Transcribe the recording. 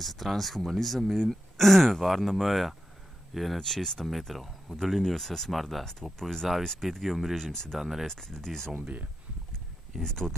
Za transhumanizem in varna meja je nad 600 metrov. V dolini je vse smart dust. V povezavi s 5G omrežjem se da narediti ljudi zombije. In to.